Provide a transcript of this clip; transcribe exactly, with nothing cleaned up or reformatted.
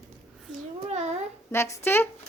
Zero. Next.